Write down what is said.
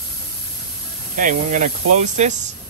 Okay, we're gonna close this.